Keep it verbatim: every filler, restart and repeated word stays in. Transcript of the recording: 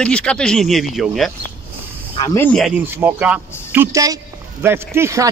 Bazyliszka też nikt nie widział, nie? A my mieli smoka tutaj we w tych.